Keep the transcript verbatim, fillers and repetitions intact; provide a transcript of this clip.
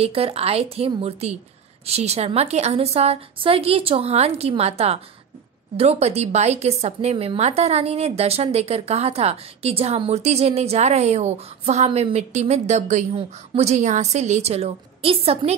लेकर आए थे मूर्ति। श्री शर्मा के अनुसार स्वर्गीय चौहान की माता द्रौपदी बाई के सपने में माता रानी ने दर्शन देकर कहा था कि जहां मूर्ति लेने जा रहे हो वहां मैं मिट्टी में दब गई हूं, मुझे यहां से ले चलो। इस सपने।